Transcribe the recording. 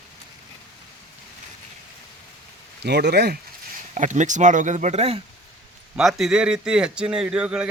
ನೋಡ್ರೆ at mix ಮಾಡಿ ಒಗದು ಬಿಡ್ರಿ. ಮತ್ತು ಇದೇ ರೀತಿ ಹೆಚ್ಚಿನ ವಿಡಿಯೋಗಳಿಗೆ.